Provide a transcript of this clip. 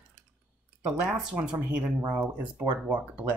The last one from Hayden Rowe is Boardwalk Bliss.